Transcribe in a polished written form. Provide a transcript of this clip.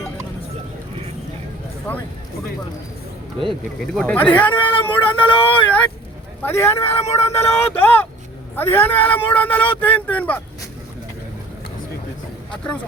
15,300, 15,300, 2, 15,300, 3 3 bar. Akram.